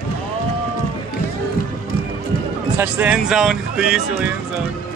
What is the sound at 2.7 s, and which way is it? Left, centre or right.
Speech, centre.